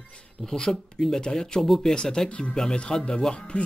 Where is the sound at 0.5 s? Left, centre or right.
Centre.